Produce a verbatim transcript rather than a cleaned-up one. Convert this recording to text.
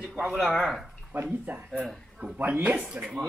你刮不了啊？刮你噻，嗯，刮你是的嘛。